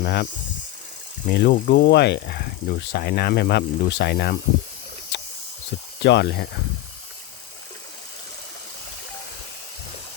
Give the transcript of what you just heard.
นะครับ มีลูกด้วย ดูสายน้ำเห็นไหมครับ ดูสายน้ำ สุดยอดเลยฮะ